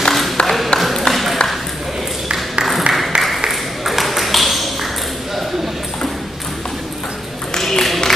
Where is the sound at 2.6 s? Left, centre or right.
Centre.